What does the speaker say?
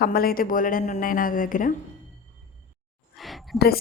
కమ్మలు అయితే బోలెడన్ని ఉన్నాయి నా దగ్గర. డ్రెస్.